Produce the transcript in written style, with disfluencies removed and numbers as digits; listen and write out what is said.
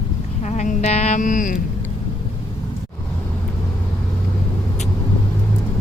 คางดำ